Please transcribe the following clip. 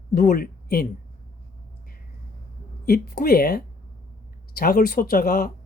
누울인. 입구에 작을 소자가